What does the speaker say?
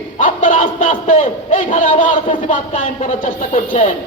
আপনারা আস্তে আস্তে এইখানে আবার ফেসিবাদ কায়েম করার চেষ্টা করছেন।